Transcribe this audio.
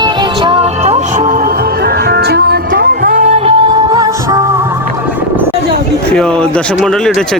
যত সুখ, যত ভালোবাসা। প্রিয় দর্শক মণ্ডলী, এটা হচ্ছে।